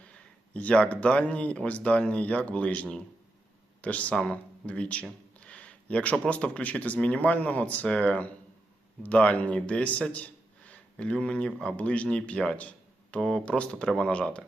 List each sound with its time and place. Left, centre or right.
0.5 s speech: left
4.1 s a man's voice: centre